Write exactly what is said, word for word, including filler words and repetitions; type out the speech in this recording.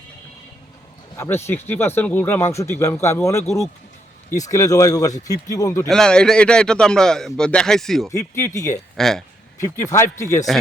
আপনার sixty percent গরুটার মাংস টিকবে। আমি আমি অনেক গরু স্কেলে জবাই করছি, ফিফটি পর্যন্ত টিকে। না না, এটা এটা এটা তো আমরা দেখাইছিও। ফিফটি টিকে। হ্যাঁ। ফিফটি ফাইভ টিকে।